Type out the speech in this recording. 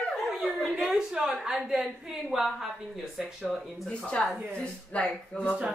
Urination and then pain while having your sexual intercourse. Discharge, Yeah. Just like a lot of